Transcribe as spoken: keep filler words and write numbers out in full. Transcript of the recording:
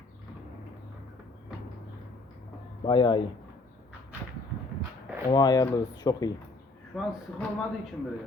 Bayağı iyi. Onu ayarlarız. Çok iyi. Şu an sıkı olmadığı için böyle.